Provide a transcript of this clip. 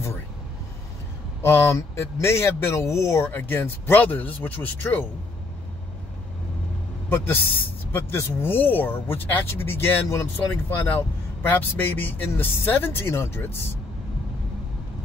It may have been a war against brothers, which was true, but this war, which actually began, what I'm starting to find out, perhaps maybe in the 1700s,